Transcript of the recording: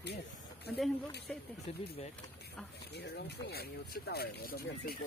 Yes. And then go sit. It's a bit wet. 你很荣幸啊，你有吃到哎，我都没有吃过。